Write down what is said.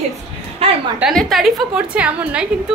হ্যাঁ, মাটনের তারিফও করছে এমন নয়, কিন্তু।